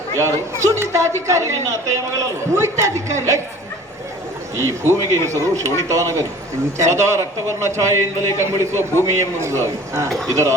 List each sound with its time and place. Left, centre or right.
0.2 s a man's voice: right
4.5 s a man's voice: right
8.5 s a man's voice: left
9.1 s a man's voice: right